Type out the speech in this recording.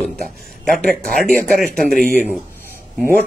ಅಂತ. ಡಾಕ್ಟ್ರೆ, cardiac arrest ಅಂದ್ರೆ ಏನು? ಮೋಸ್ಟ್